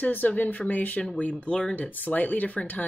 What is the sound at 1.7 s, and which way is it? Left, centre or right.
Speech, left.